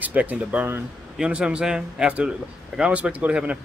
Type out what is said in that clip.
Expecting to burn. You understand what I'm saying? After, like, I don't expect to go to heaven after.